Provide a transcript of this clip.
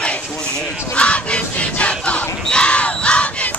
Offense to the ball. Go! Offense.